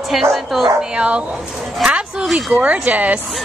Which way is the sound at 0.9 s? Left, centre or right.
Right.